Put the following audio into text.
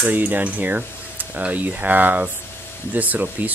Show you down here, you have this little piece.